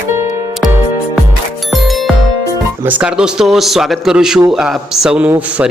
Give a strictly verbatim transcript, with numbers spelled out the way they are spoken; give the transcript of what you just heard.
નમસ્કાર દોસ્તો, સ્વાગત કરું છું આપ સૌનું ફરી.